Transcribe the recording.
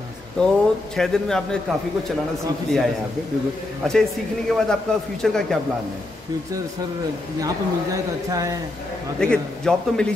तो 6 दिन में आपने काफ़ी कुछ चलाना सीख लिया है यहाँ पे, बिल्कुल। अच्छा, ये सीखने के बाद आपका फ्यूचर का क्या प्लान है? फ्यूचर सर यहाँ पे मिल जाए तो अच्छा है। देखिए, जॉब तो मिल ही।